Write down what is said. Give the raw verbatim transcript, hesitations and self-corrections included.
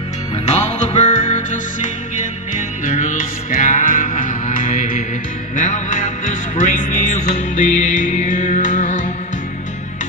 When all the birds are singing in the sky, now that the spring is in the air.